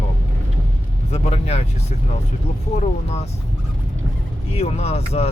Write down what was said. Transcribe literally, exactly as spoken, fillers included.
Забороняючий сигнал світлофору у нас. І у нас за